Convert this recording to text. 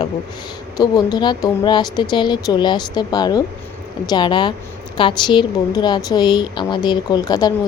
তো বন্ধুরা, তোমরা আসতে চাইলে চলে আসতে পারো। যারা কাছের বন্ধুরা আছো এই আমাদের কলকাতার মধ্যে।